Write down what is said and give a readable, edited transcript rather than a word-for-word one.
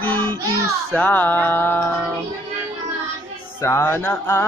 Nag-iisa. Sana.